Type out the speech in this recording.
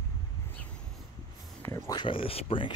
Here, we'll try this spring.